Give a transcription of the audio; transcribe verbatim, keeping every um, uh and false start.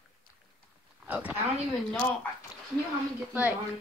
Okay. I don't even know. Can you help me get these Like. on?